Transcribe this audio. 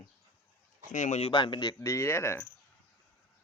นี่มาอยู่บ้านเป็นเด็กดีแล้วแหละ